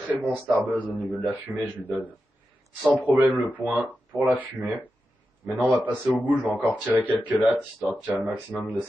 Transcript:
Très bon Starbuzz au niveau de la fumée, je lui donne sans problème le point pour la fumée. Maintenant on va passer au goût, je vais encore tirer quelques lattes, histoire de tirer le maximum de